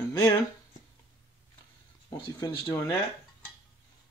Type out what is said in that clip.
And then, once you finish doing that,